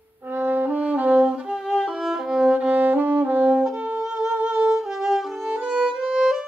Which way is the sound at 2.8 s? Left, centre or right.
Right.